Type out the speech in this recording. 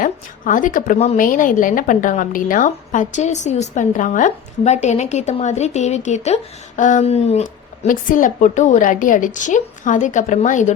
அதுக்கப்புறமா மெயினாக இதில் என்ன பண்ணுறாங்க அப்படின்னா பச்சரிசி யூஸ் பண்ணுறாங்க. பட் எனக்கு ஏற்ற மாதிரி தேவைக்கேற்று மிக்சியில் போட்டு ஒரு அடி அடித்து அதுக்கப்புறமா இதோட.